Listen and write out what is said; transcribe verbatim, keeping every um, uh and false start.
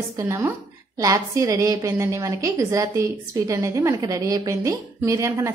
చేసుకున్నాము. లాప్సీ రెడీ అయిపోయిందండి. మనకి గుజరాతీ స్వీట్ అనేది మనకి రెడీ అయిపోయింది. మీరు కనుక నా